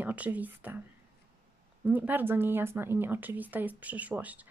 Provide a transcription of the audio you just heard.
Nieoczywista. Bardzo niejasna i nieoczywista jest przyszłość.